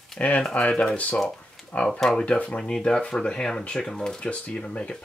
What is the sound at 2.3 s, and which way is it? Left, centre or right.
Speech, left.